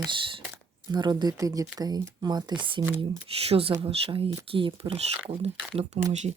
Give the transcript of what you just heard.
Народити дітей, мати сім'ю. Що заважає, які є перешкоди? Допоможіть.